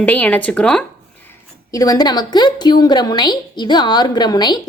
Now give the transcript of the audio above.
ரெண்டையும் இணைச்சிக்கிறோம். இது வந்து நமக்கு கியூங்கிற முனை, இது ஆறுங்கிற முனை.